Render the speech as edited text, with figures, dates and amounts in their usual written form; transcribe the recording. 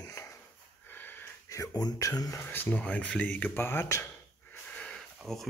Hier unten ist noch ein Pflegebad. Auch